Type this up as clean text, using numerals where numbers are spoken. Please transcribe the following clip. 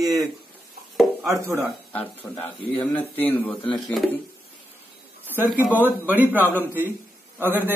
ये अर्थोडॉक। अर्थोडॉक ये हमने 3 बोतलें पी थी। सर की बहुत बड़ी प्रॉब्लम थी। अगर।